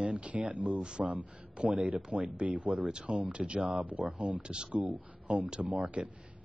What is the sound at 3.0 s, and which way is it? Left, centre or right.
Speech, right.